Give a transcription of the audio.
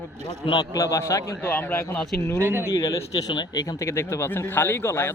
নকলা বাসা, কিন্তু আমরা এখন আছি নুরুন্দি রেল স্টেশনে। এখান থেকে দেখতে পাচ্ছেন খালি গলায়।